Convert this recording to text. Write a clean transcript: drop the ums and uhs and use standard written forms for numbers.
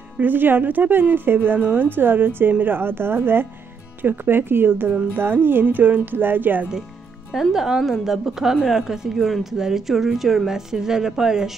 Rüzgarlı Tepe'nin sevilen oyuncuları Cemre Ada ve Gökberk Yıldırım'dan yeni görüntüler geldi. Ben de anında bu kamera arkası görüntüleri görür görmez sizlerle paylaşıyorum.